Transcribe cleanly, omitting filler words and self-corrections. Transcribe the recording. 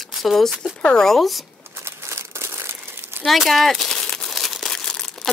So those are the pearls. And I got a